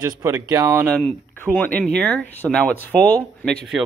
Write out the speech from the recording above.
Just put a gallon of coolant in here, so now it's full. Makes me feel